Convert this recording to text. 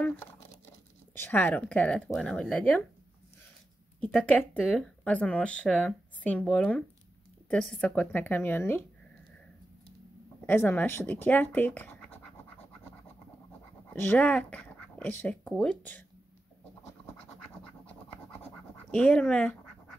És három kellett volna, hogy legyen. Itt a kettő azonos szimbólum, itt össze szokott nekem jönni. Ez a második játék. Zsák és egy kulcs. Érme.